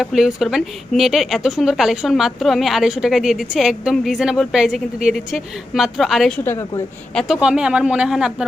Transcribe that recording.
খুলে ইউজ করবেন। নেটের এত সুন্দর কালেকশন মাত্র আমি 250 টাকায় দিয়ে দিচ্ছি, একদম রিজনেবল প্রাইসে কিন্তু দিয়ে দিচ্ছি মাত্র 250 টাকা করে। এত কমে আমার মনে হয় না আপনারা।